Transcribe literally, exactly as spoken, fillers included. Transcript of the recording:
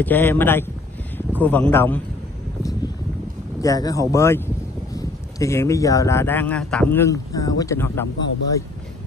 Trẻ em ở đây, khu vận động và cái hồ bơi. Thì hiện bây giờ là đang tạm ngưng quá trình hoạt động của hồ bơi.